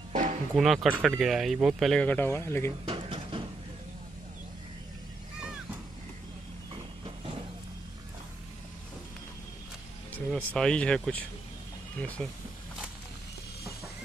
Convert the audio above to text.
गुना cut cut गया है, ये बहुत पहले का कटा हुआ है, लेकिन थोड़ा साइज है कुछ ऐसा।